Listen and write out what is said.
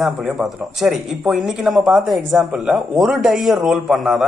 எக்ஸாம்பிளையும் பார்த்துட்டோம். சரி, இப்போ இன்னைக்கு நம்ம பார்த்த எக்ஸாம்பிள்ல ஒரு டையை ரோல் பண்ணாதான்.